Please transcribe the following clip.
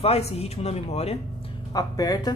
Esse ritmo na memória, aperta.